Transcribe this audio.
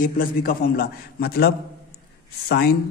ए plus B का formula मतलब sign.